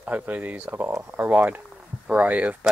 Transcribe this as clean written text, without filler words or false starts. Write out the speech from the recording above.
Hopefully these, I've got a wide variety of